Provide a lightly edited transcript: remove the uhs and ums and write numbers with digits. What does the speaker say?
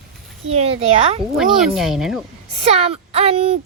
Here they are. อู้อันนี้อันใหญ่นะลูก สามอัน.